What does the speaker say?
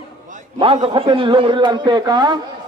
Mangka khopin lungril an pek a.